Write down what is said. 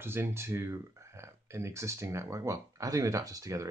Into an existing network. Well, adding the adapters together.